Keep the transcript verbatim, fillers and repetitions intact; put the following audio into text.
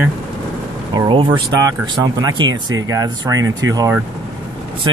Or overstock or something. I can't see it, guys. It's raining too hard. So